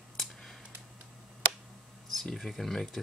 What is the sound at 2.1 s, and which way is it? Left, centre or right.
Speech, centre.